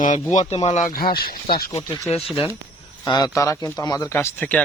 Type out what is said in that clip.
Guatemala ঘাস চাষ করতে চেয়েছিলেন, তারা কিন্তু আমাদের কাছ থেকে।